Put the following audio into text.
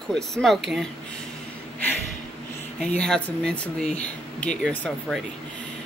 Quit smoking, and you have to mentally get yourself ready.